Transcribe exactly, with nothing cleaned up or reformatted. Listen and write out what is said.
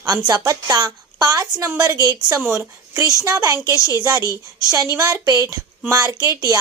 आमचा पत्ता पाच नंबर गेट समोर, कृष्णा बँके शेजारी, शनिवार पेठ, मार्केट. या.